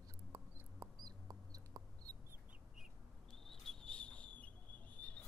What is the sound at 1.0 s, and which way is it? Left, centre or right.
Chicken, right.